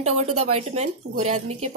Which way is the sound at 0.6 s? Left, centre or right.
Right.